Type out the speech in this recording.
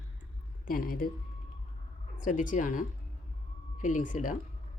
ഇത് ശ്രദ്ധിച്ച് കാണുക, ഫില്ലിങ്സ് ഇടുക.